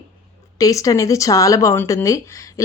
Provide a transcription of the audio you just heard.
Taste అనేది చాలా బాగుంటుంది.